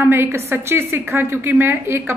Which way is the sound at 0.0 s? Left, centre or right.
Right.